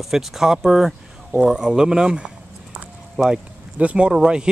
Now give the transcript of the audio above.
If it's copper or aluminum, like this motor right